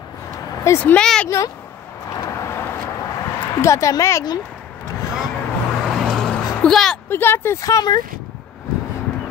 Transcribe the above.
It's Magnum. We got that Magnum. We got this Hummer.